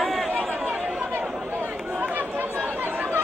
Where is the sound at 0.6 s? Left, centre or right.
Right.